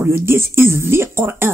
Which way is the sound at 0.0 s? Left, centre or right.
Right.